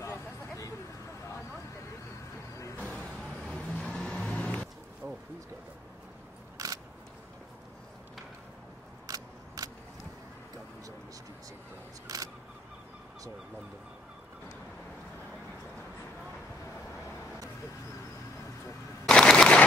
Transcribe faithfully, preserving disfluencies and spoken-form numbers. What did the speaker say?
Oh, he's got a gun. Guns on the streets of Glasgow. Sorry, London.